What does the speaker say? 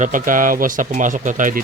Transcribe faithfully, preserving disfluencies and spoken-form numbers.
Pero pagka once na pumasok na tayo dito,